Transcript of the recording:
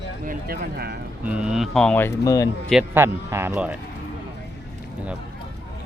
17,500 ห้องไว้17,500นะครับ